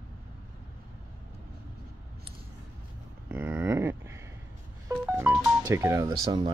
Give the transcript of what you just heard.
All right, let me take it out of the sunlight.